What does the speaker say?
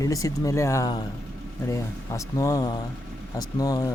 ಇಳಿಸಿದ ಮೇಲೆ ನೋಡಿ ಆ ಸ್ನೋ.